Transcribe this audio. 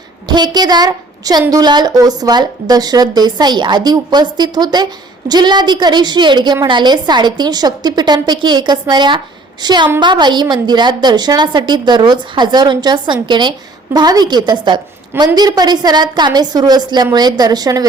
ठेकेदार चंदुलाल ओसवाल, दशरथ देसाई आदी उपस्थित होते. जिल्हाधिकारी श्री येडगे म्हणाले, 3.5 शक्तिपीठांपैकी एक असणाऱ्या श्री अंबाबाई मंदिरात दर्शनासाठी दररोज हजारोंच्या संख्येने भाविक येत असतात. मंदिर परिसरात कामे सुरू असल्यामुळे दर्शन.